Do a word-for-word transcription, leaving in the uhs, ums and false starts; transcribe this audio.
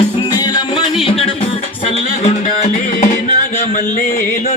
నేలమ్మ నీ కడుపు సల్లగుండాలే నాగమల్లేలో.